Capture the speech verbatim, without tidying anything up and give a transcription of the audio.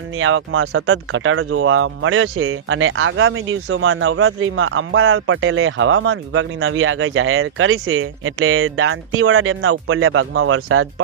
આવકમાં સતત ઘટાડો જોવા મળ્યો છે અને આગામી દિવસોમાં નવરાત્રીમાં અંબાલાલ પટેલે હવામાન વિભાગની નવી આગાહી જાહેર કરી છે, એટલે દાંતીવાડા ડેમના ઉપરલા ભાગમાં વરસાદ.